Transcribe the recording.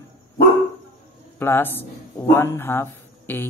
plus 1/2 a.